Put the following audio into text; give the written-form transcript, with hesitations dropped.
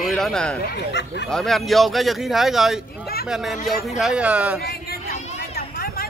Tôi đó nè. Rồi mấy anh vô cái cho khí thế coi. Mấy anh em vô khí thế.